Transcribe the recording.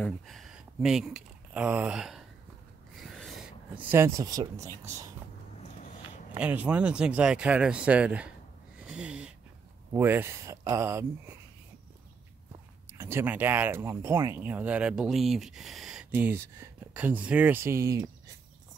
Make sense of certain things. And it's one of the things I kind of said with to my dad at one point, you know, that I believed these conspiracy